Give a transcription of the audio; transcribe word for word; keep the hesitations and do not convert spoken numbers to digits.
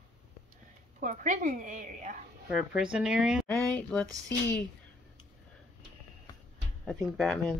For a prison area. For a prison area? All right, let's see. I think Batman.